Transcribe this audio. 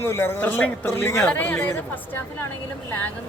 Thrilling. വളരെ, അതായത് first ഹാഫിലാണെങ്കിലും lag.